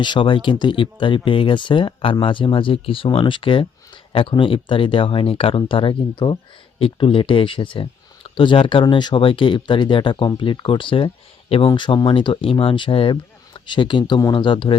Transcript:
সবাই কিন্তু ইফতারি পেয়ে গেছে। আর মাঝে মাঝে কিছু মানুষকে এখনও ইফতারি দেওয়া হয়নি, কারণ তারা কিন্তু একটু লেটে এসেছে। তো যার কারণে সবাইকে ইফতারি দেওয়াটা কমপ্লিট করছে। এবং সম্মানিত ইমান সাহেব সে কিন্তু মোনাজাত ধরে।